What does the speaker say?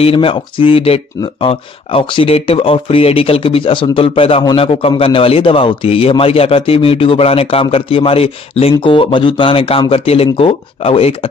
में ऑक्सीडेटिव और free radical के बीच असंतुलन पैदा होना को कम करने वाली दवा होती है। ये हमारी क्या करती है, इम्यूनिटी को बढ़ाने का काम करती है, हमारे लिंग को मजबूत बनाने का काम करती है, लिंग को अब एक।